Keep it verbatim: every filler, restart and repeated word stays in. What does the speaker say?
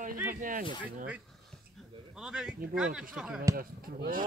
Pewniego, to nie? Nie było jakieś takie mega trudne.